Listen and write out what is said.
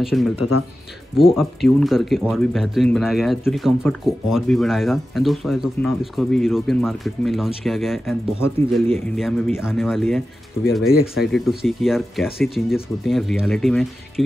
मिलता था वो अब ट्यून करके और भी बेहतरीन बनाया गया है, जो कि कंफर्ट को और भी बढ़ाएगा। एंड दोस्तों as of now इसको अभी यूरोपियन मार्केट में लॉन्च किया गया है एंड बहुत ही जल्द ये इंडिया में भी आने वाली है। तो we are very excited to see कि यार कैसे चेंजेस होते हैं रियलिटी में, क्योंकि।